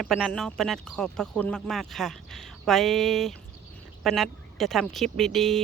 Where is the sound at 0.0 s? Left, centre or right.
Centre.